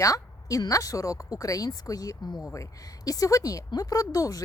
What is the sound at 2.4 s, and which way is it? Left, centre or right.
A woman's voice, left.